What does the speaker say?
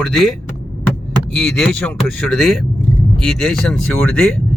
ఈ దేశం కృష్ణుడిది, ఈ దేశం శివుడిది.